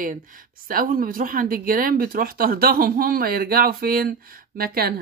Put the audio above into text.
بس أول ما بتروح عند الجيران بتروح طردهم هم يرجعوا فين؟ مكانها.